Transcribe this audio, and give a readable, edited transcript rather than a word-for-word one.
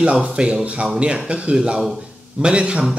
เรา fail เขาเนี่ยก็คือเราไม่ได้ทำ